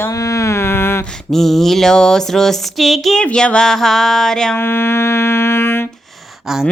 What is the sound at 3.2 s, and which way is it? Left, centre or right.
Speech, centre.